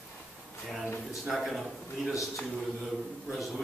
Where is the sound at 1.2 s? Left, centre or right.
Centre.